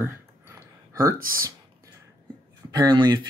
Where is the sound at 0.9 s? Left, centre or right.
Right.